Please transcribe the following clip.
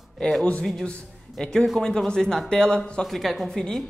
Os vídeos que eu recomendo pra vocês na tela, só clicar e conferir.